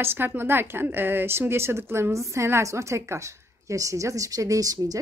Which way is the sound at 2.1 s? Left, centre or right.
Right.